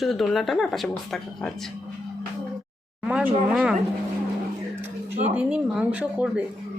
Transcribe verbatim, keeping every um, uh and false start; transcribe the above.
শুধু দোলনা টানা, পাশে বসে থাকা কাজ। আমার মা যেদিনই মাংস করবে।